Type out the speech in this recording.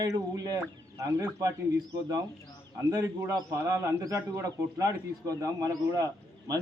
ఊళ్ళే కాంగ్రెస్ పార్టీని తీసుకొద్దాం, అందరికి కూడా ఫలాలు అందేటట్టు కూడా కొట్లాడి తీసుకొద్దాం. మనకు కూడా.